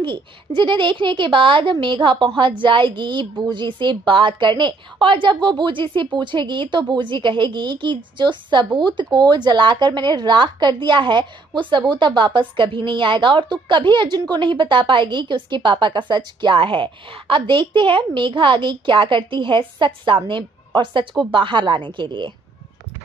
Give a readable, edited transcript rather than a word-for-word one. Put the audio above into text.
जिन्हें देखने के बाद मेघा पहुंच जाएगी बूजी से बात करने, और जब वो बूजी से पूछेगी तो बूजी कहेगी कि जो सबूत को जलाकर मैंने राख कर दिया है वो सबूत अब वापस कभी नहीं आएगा और तू कभी अर्जुन को नहीं बता पाएगी कि उसके पापा का सच क्या है। अब देखते हैं मेघा आगे क्या करती है सच सामने और सच को बाहर लाने के लिए।